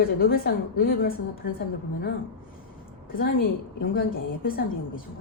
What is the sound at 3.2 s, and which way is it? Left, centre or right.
A woman's voice, left.